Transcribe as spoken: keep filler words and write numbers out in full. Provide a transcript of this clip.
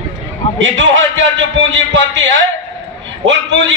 ये दो हजार जो पूंजीपति है, उन पूंजी।